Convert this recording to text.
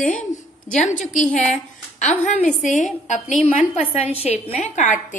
जम चुकी है। अब हम इसे अपनी मनपसंद शेप में काटते।